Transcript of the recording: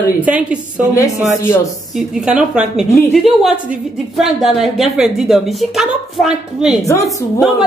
Thank you so much. Is yours. You cannot prank me. Did you watch the prank that my girlfriend did on me? She cannot prank me. Don't worry.